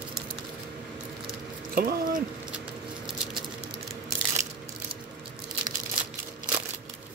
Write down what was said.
Come on.